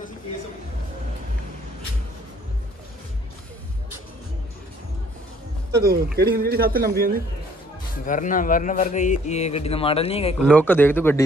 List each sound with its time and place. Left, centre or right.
5.7 s a man's voice: right
8.0 s a man's voice: left
10.5 s speech: centre